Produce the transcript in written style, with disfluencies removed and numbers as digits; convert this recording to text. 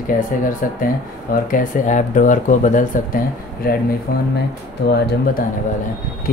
कैसे कर सकते हैं और कैसे ऐप ड्रॉअर को बदल सकते हैं Redmi phone में, तो आज हम बताने वाले हैं कि।